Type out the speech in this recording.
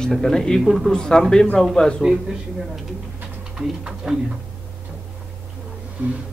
کنه، equal to sum به هم راوباسو.